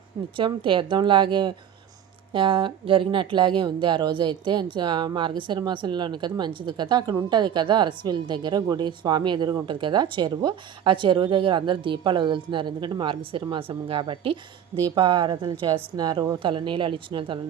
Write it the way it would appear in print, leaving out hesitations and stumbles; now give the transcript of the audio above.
నిత్యం తీర్థంలాగే జరిగినట్లాగే ఉంది ఆ రోజైతే. మార్గశిర మాసంలోనే కదా మంచిది కదా. అక్కడ ఉంటుంది కదా అరసవల్లి దగ్గర గుడి, స్వామి ఎదురుగా ఉంటుంది కదా చెరువు. ఆ చెరువు దగ్గర అందరు దీపాలు వదులుతున్నారు. ఎందుకంటే మార్గశిర మాసం కాబట్టి దీపారాధనలు చేస్తున్నారు. తలనీలాలు ఇచ్చిన తల.